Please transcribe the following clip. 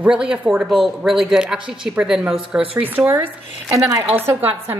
Really affordable, really good, actually cheaper than most grocery stores. And then I also got some